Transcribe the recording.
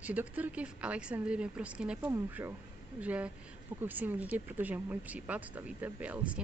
Že doktorky v Alexandrii mi prostě nepomůžou. Že pokud chci mít dítě, protože můj případ, to víte, byl s tím,